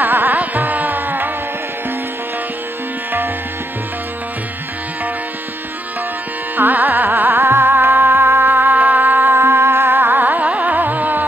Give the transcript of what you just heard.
(no speech)